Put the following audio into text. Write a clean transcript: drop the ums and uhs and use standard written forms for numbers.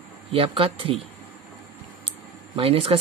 ये आपका 3 माइनस का।